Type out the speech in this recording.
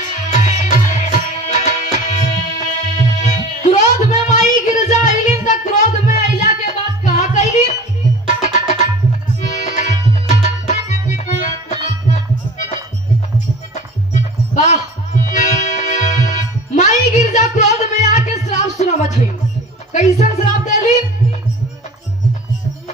क्रोध में माई गिरजा अइलिन त क्रोध में अइला के बाद कहा कैलिन? वाह, माई गिरजा क्रोध में आके श्राप सुनावत हई। कैसन श्राप देली?